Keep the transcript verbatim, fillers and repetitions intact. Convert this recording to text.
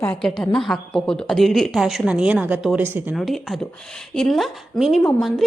ಪ್ಯಾಕೆಟನ್ನು ಹಾಕಬಹುದು. ಅದು ಇಡೀ ಟ್ಯಾಶು ನಾನು ಏನಾಗ ತೋರಿಸಿದೆ ನೋಡಿ ಅದು. ಇಲ್ಲ, ಮಿನಿಮಮ್ ಅಂದರೆ.